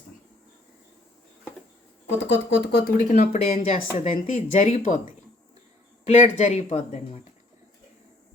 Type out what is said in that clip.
కొత్త కొత్త కొత్త కొత్త ఉడికినప్పుడు ఏం చేస్తుంది అంటే ఇది జరిగిపోద్ది, ప్లేట్ జరిగిపోద్ది అనమాట.